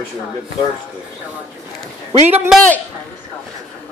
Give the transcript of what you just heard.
Get thirsty. We the mate.